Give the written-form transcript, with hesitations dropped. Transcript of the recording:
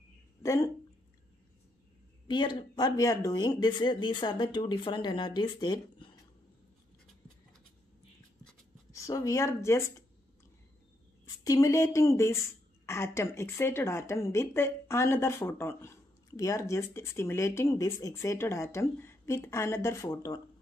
Then what we are doing, these are the two different energy state. So we are just stimulating this atom, excited atom, with another photon. We are just stimulating this excited atom with another photon.